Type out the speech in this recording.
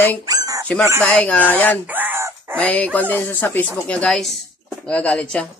Si Mark Daeng, yan. May content sa Facebook niya, guys. Nagagalit siya.